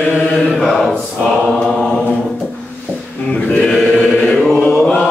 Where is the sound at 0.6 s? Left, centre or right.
Centre.